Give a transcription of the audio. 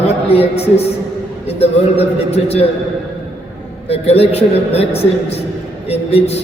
Hardly exists in the world of literature a collection of maxims in which